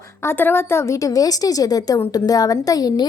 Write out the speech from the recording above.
ఆ తర్వాత వీటి వేస్టేజ్ ఏదైతే ఉంటుందో అవంతా ఈ